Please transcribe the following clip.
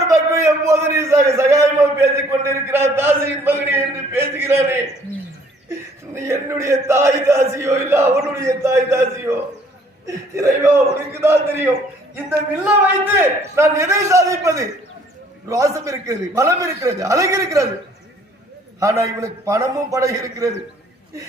பக்கம் எப்போது நீ சகாயமா பேசிக் கொண்டிருக்கிறார், தாசியின் மகனே என்று பேசுகிறானே. நீ என்னுடைய தாய் தாசியோ இல்ல அவனுடைய தாய் தாசியோ? இறைவா, உனக்கு தான் தெரியும். இந்த வில்ல வைத்து நான் எதை சாதிப்பது? ரோசம் இருக்கிறது, பலம் இருக்கிறது, அழகு இருக்கிறது. ஆனா இவனுக்கு பணமும் படை இருக்கிறது.